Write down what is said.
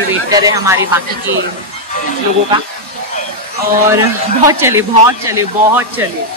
Wait कर रहे हैं हमारे बाकी के लोगों का। और बहुत चले, बहुत चले, बहुत चले।